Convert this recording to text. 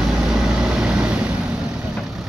(no speech)